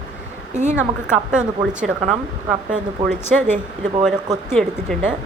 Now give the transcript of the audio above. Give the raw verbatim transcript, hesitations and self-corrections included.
ഇനി നമുക്ക് കപ്പയൊന്ന് പൊളിച്ചെടുക്കണം. കപ്പയൊന്ന് പൊളിച്ച് ദേ ഇതുപോലെ കൊത്തിയെടുത്തിട്ടുണ്ട്.